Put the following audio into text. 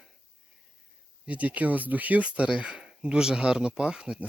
Від якихось духів старих дуже гарно пахнуть.